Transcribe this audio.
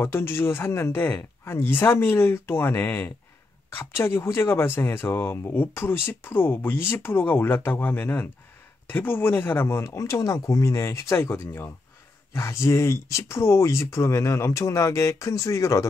어떤 주식을 샀는데 한 2, 3일 동안에 갑자기 호재가 발생해서 뭐 5%, 10%, 뭐 20%가 올랐다고 하면은 대부분의 사람은 엄청난 고민에 휩싸이거든요. 야, 이제 10%, 20%면은 엄청나게 큰 수익을 얻었.